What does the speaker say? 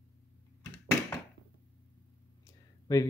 We've